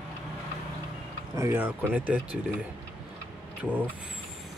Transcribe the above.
Now we are connected to the 12.